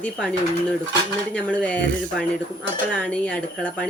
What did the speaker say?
പണി ഒന്നെടുക്കും, എന്നിട്ട് നമ്മൾ വേറൊരു പണി എടുക്കും. അപ്പോഴാണ് ഈ അടുക്കള പണി.